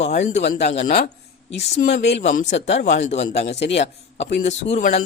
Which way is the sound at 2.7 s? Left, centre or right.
Left.